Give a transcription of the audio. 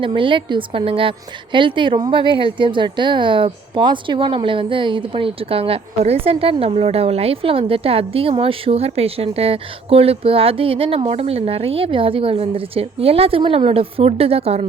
இந்த millet use பண்ணுங்கள், healthy, ரொம்பவே ஹெல்த்தின்னு சொல்லிட்டு பாசிட்டிவாக நம்மளை வந்து இது பண்ணிகிட்ருக்காங்க. ரீசெண்டாக நம்மளோட லைஃப்பில் வந்துட்டு அதிகமாக சுகர் பேஷண்ட்டு, கொழுப்பு, அது இது நம்ம உடம்புல நிறைய வியாதிகள் வந்துருச்சு. எல்லாத்துக்குமே நம்மளோட ஃபுட்டு தான் காரணம்.